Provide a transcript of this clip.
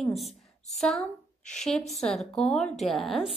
Some ships are called as.